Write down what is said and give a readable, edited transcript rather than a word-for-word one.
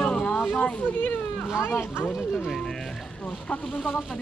やばい。やばい。どうでもいいね。比較文化学科。